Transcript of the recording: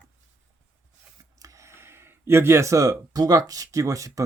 여기에서 부각시키고 싶은